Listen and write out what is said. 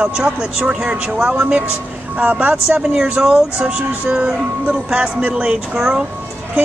Chocolate short-haired Chihuahua mix, about 7 years old, so she's a little past middle-aged girl.